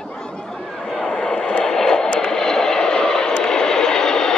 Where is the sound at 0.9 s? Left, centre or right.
Centre.